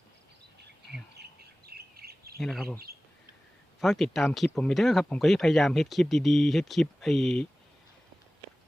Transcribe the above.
นี่แหละครับผม ฝากติดตามคลิปผมไปเด้อครับ ผมก็พยายามเฮ็ดคลิปดีๆเฮ็ดคลิปไอ้